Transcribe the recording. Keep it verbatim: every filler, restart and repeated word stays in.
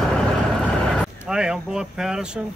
Hi, I'm Bob Patterson.